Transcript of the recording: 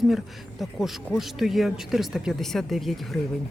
Також коштує 459 гривень.